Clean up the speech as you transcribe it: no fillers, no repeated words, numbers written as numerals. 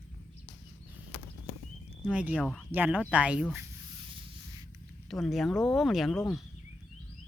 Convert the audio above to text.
หน่วยเดียว ย่านลาวตายอยู่ ต้นเหลียงลง เหลียงลง